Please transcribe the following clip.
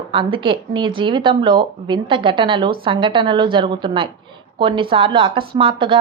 అందుకే నీ జీవితంలో వింత ఘటనలు, సంఘటనలు జరుగుతున్నాయి. కొన్నిసార్లు అకస్మాత్తుగా.